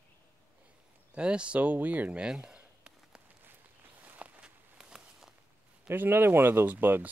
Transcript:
That is so weird, man. There's another one of those bugs.